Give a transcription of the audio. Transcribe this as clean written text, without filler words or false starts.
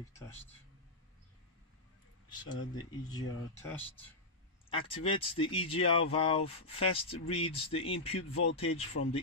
Test. Select the EGR test. Activates the EGR valve, first reads the input voltage from the